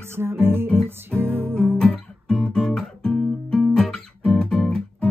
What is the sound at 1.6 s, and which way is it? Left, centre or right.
Music, centre.